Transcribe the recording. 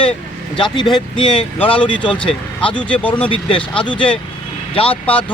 জাতিভেদ নিয়ে লড়ালড়ি চলছে, আজও যে বর্ণবিদ্বেষ, আজও যে জাত পাত।